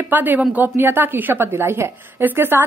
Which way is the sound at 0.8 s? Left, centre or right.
Right.